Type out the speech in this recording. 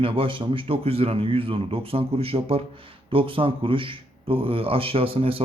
Başlamış. 900 liranın %10'u 90 kuruş yapar. 90 kuruş aşağısını hesap.